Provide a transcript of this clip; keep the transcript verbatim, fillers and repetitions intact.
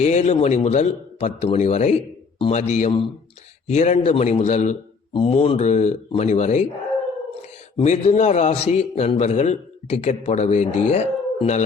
ஏழு மணி முதல் பத்து மணி வரை, மதியம் இரண்டு மணி முதல் மூன்று மணி வரை. மிதுன ராசி நண்பர்கள் டிக்கெட் போட வேண்டிய நல்ல.